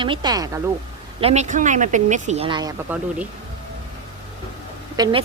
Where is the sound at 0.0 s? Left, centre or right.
Centre.